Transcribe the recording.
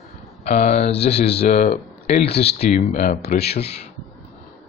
This is inlet steam pressure.